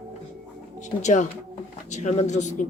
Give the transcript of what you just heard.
진짜 잘 만들었으니까.